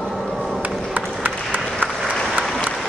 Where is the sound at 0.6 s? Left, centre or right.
Right.